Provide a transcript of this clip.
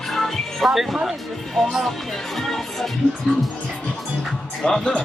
Okey mi? Buna ne diyorsun? Onlar okey. Tamam değil mi?